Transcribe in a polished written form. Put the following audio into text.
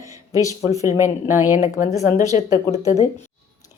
Wish fulfilment, நான் எனக்கு வந்து சந்தோஷத்தை கொடுத்தது.